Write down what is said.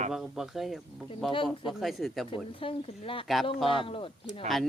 บ่เคย ขึ้นเทิง บ่เคยซื้อแต่บน ขึ้นเทิงขึ้นล่าง กลับพร้อม ลงล่างโลดพี่น้อง หัน